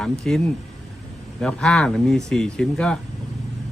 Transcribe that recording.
3 ชิ้น แล้วผ้านะมี 4 ชิ้นก็